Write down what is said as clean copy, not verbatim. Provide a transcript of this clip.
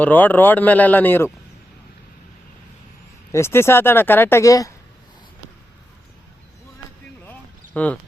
Road ಮೇಲೆಲ್ಲ ನೀರು. ಎಷ್ಟು ದಿವಸ ಆತಣ್ಣ ಕರೆಕ್ಟಾಗಿ? ಹ್ಞೂ.